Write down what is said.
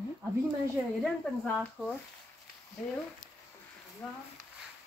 A víme, že jeden ten záchod byl,